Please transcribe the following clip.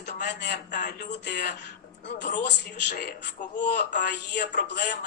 До мене люди, ну, дорослі вже, в кого є проблеми.